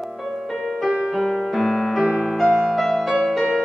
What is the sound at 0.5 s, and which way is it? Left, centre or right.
Music, centre.